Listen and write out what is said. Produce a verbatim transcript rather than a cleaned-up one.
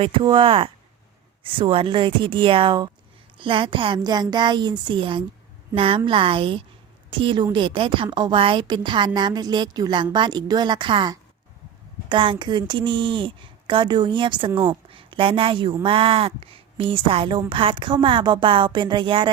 ทั่ว สวนเลยทีเดียว และแถมยังได้ยินเสียงน้ำไหล ที่ลุงเดชได้ทำเอาไว้เป็นธารน้ำเล็กๆ อยู่หลังบ้านอีกด้วยล่ะค่ะ กลางคืนที่นี่ก็ดูเงียบสงบและน่าอยู่มาก มีสายลมพัดเข้ามาเบาๆเป็นระยะ